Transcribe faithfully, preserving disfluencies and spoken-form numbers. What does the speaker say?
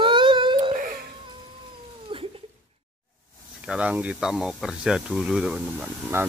Sekarang kita mau kerja dulu teman-teman.